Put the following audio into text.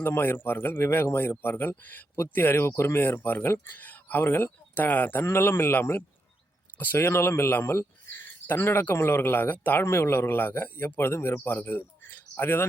சாந்தமாக இருப்பார்கள், விவேகமாக இருப்பார்கள், புத்தி அறிவு கூர்மையாக இருப்பார்கள். அவர்கள் தன்னலம் இல்லாமல், சுயநலம் இல்லாமல், தன்னடக்கம் உள்ளவர்களாக, தாழ்மை உள்ளவர்களாக எப்பொழுதும் இருப்பார்கள். அதே தான்.